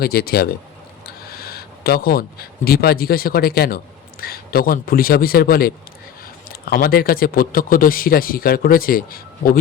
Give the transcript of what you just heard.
যেতে হবে। তখন দীপা জিজ্ঞাসা করে কেন? তখন পুলিশ অফিসার বলে, আমাদের কাছে প্রত্যক্ষদর্শীরা স্বীকার করেছে।